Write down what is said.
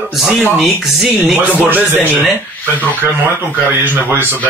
Zilnic, zilnic, când vorbesc de mine. Pentru că în momentul în care ești nevoie să dai